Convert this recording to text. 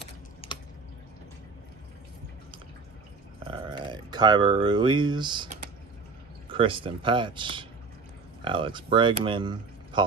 All right, Keibert Ruiz, Kristen Patch, Alex Bregman, Paul.